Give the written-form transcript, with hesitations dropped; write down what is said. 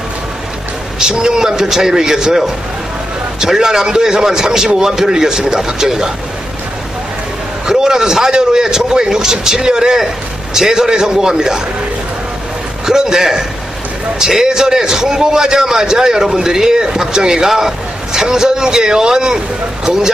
16만 표 차이로 이겼어요. 전라남도에서만 35만 표를 이겼습니다. 박정희가. 그러고 나서 4년 후에 1967년에 재선에 성공합니다. 그런데 재선에 성공하자마자 여러분들이 박정희가 삼선개헌 공장